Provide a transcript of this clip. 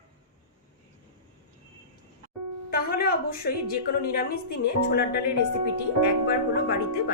তাহলে অবশ্যই যে কোনো নিরামিষ দিনে ছোলার ডালের রেসিপিটি একবার হলো বাড়িতে।